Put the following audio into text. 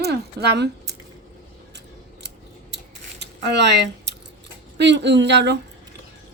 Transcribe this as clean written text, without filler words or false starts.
ลำ อร่อย ปิ้งอึ่งเจ้าดู